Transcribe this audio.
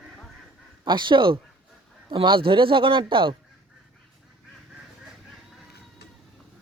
500? তা মাছ ধরেছে এখন একটাও?